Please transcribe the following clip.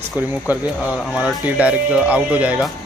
इसको रिमूव करके और हमारा टी डायरेक्ट जो आउट हो जाएगा।